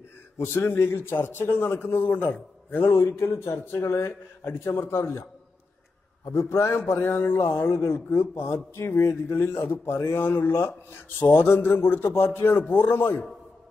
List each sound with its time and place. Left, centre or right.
0.4 s a man's voice: left
2.8 s a man's voice: left
6.3 s a man's voice: left